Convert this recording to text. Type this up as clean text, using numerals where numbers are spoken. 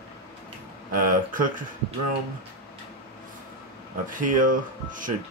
Cook room up here should